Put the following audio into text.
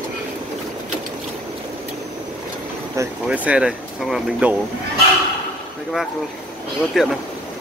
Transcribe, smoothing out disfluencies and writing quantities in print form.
Đây, có cái xe đây, xong rồi mình đổ. Đây các bác có tiện không?